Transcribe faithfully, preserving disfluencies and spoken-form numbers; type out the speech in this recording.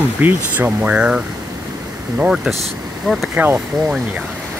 Beach somewhere north of, north of California.